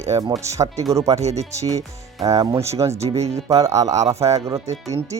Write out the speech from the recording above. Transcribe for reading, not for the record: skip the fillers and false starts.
মোট 60টি গরু পাঠিয়ে দিচ্ছি মুন্সিগঞ্জ ডিবির পার আল আরাফা এগ্রোতে 3টি।